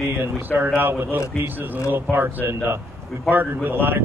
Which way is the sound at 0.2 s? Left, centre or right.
Right.